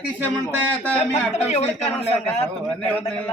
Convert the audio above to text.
3000 म्हणताय, आता मी 2800 इथं म्हणल्यावर कसं हो? अन्याय होत नाही.